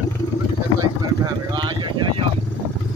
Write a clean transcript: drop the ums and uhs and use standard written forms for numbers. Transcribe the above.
Ayo, ayo, ayo.